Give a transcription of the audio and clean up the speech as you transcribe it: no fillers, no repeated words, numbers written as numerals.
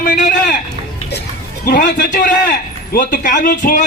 ಗೃಹ ಸಚಿವರೇ, ಇವತ್ತು ಕಾನೂನು.